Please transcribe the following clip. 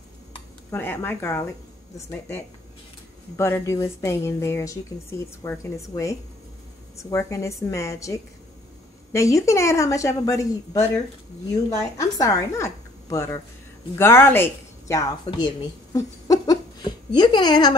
I'm going to add my garlic. Just let that butter do its thing in there. As you can see, it's working its way. It's working its magic. Now you can add how much of a butter you like. I'm sorry, not butter. Garlic, y'all, forgive me. You can add how much.